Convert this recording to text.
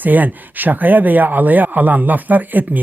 Şakaya veya alaya alan laflar etmeyeceksin.